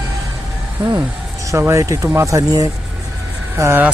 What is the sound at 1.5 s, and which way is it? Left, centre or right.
A man's voice, right.